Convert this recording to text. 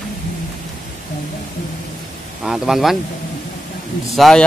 Nah, teman-teman, saya